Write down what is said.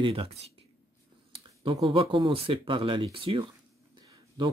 Didactique. Donc on va commencer par la lecture. Donc.